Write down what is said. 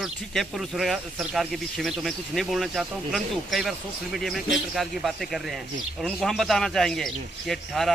ठीक है, पूर्व सरकार के विषय में तो मैं कुछ नहीं बोलना चाहता हूँ, परंतु कई बार सोशल मीडिया में कई प्रकार की बातें कर रहे हैं और उनको हम बताना चाहेंगे कि 18